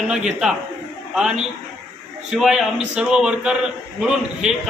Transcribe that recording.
न घेता आणि शिवाय आम्ही सर्व वर्कर मिळून हे.